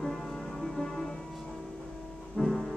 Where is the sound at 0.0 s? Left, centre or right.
Centre.